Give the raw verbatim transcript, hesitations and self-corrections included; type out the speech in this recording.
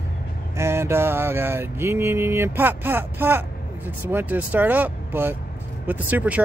And uh, I got yin, yin, yin, yin, pop, pop, pop. It's went to start up, but with the supercharger.